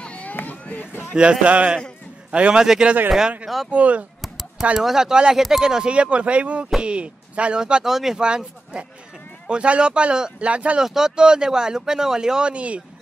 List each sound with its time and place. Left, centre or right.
0.0 s a sound: left
1.4 s speech: right
2.6 s speech: centre
3.7 s speech: right
4.2 s a sound: centre
4.7 s speech: centre
8.2 s speech: centre
10.8 s speech: centre